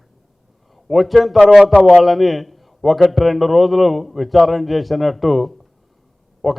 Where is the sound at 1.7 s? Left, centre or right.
Left.